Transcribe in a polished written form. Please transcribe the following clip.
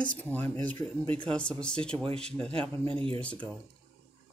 This poem is written because of a situation that happened many years ago.